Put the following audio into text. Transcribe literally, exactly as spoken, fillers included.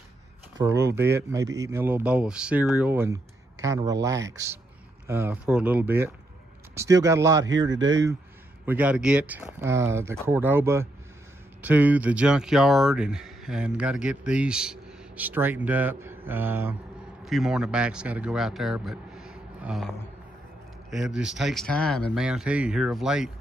for a little bit, maybe eat me a little bowl of cereal and kind of relax uh, for a little bit. Still got a lot here to do. We got to get uh, the Cordoba to the junkyard and, and got to get these straightened up. Uh, a few more in the back's got to go out there, but uh, it just takes time. And man, I tell you, here of late,